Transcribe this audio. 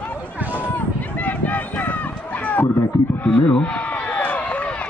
Quarterback keep up the middle.